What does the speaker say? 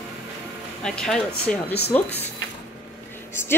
Okay, let's see how this looks. Still.